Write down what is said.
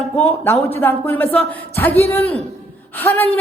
않고 나오지도 않고 이러면서 자기는 하나님의